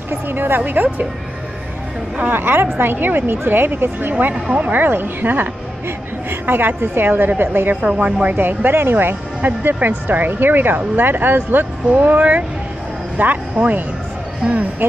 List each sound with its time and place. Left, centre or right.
0.1 s a woman's voice: right
2.1 s a woman's voice: right
4.5 s a woman's voice: right
7.7 s speech: right
14.8 s a woman's voice: right